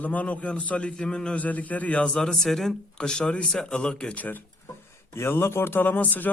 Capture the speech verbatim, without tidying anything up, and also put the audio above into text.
Ilıman okyanusal iklimin özellikleri yazları serin, kışları ise ılık geçer. Yıllık ortalama sıcak.